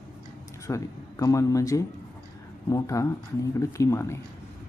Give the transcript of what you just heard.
Sorry, कमाल म्हणजे मोठा आणि इकडे किमान आहे.